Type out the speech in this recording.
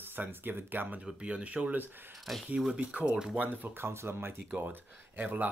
Son's give the garment will be on his shoulders, and he will be called Wonderful Counselor, Mighty God, Everlasting.